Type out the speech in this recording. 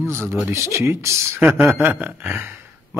Do Aristides.